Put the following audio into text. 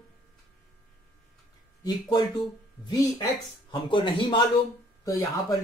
Equal to Vx हमको नहीं मालूम, तो यहां पर।